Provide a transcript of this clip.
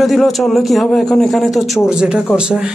দিল চললে কি হবে, এখন এখানে তো চোর যেটা করছে।